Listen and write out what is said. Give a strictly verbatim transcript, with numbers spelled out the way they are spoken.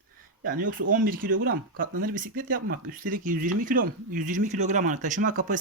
Yani yoksa on bir kilogram katlanır bisiklet yapmak. Üstelik yüz yirmi kilo, yüz yirmi kilogram hani taşıma kapasitesi.